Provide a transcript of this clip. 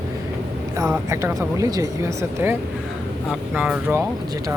একটা কথা বলি যে ইউএসএতে আপনার যেটা।